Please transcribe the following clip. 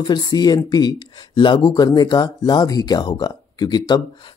फिर CNP लागू करने का लाभ ही क्या होगा, क्योंकि तब